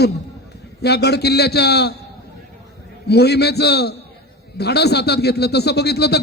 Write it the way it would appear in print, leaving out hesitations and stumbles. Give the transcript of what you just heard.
या गड किल्ल्याच्या मोहिमेचं धाडस हातात घेतलं. तसं बघितलं तर.